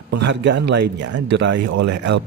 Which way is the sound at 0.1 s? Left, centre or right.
Right.